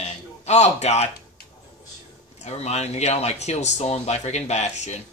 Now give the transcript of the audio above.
Oh, God. Never mind, I'm gonna get all my kills stolen by freaking Bastion.